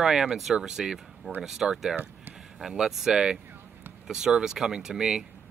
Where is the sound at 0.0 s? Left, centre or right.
Centre.